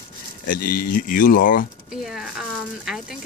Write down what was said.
And you, Laura? Yeah, I think.